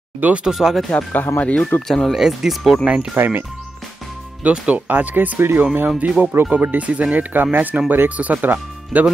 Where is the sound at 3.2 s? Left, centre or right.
Right.